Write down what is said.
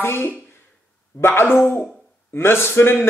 ባዕሉ መስፍንነት።